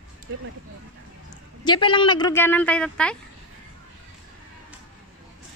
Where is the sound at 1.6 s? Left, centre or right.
Centre.